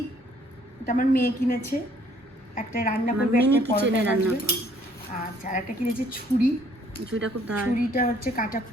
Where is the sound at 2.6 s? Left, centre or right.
Left.